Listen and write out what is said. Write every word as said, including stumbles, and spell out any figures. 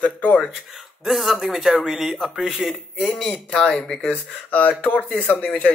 the torch. This is something which I really appreciate any time, because uh, torch is something which I